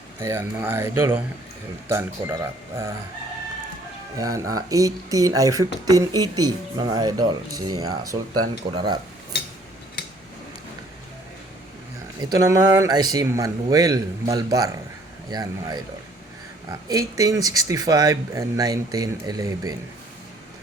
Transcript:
Ayan mga idol, oh. Sultan Kudarat. Ayan, 18 ay 1580 mga idol si Sultan Kudarat. Ayan. Ito naman ay si Manuel Malvar. Ayan mga idol. 1865 and 1911.